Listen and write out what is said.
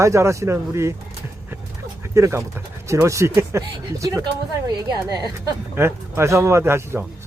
잘하시는 우리 이름 까먹다. 진호 씨. 이름 까먹은 사람이랑 얘기 안 해. 예? 말씀 한마디 하시죠.